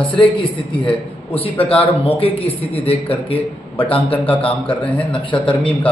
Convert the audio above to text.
खसरे की स्थिति है, उसी प्रकार मौके की स्थिति देख करके बटांकन का काम कर रहे हैं, नक्शा तरमीम का।